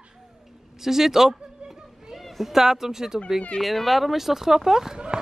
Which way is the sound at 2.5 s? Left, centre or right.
Centre.